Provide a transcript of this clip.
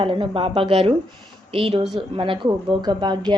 బాబాగారు ఈరోజు మనకు భోగభాగ్య.